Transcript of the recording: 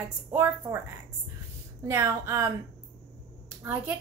or 4X. Now, I get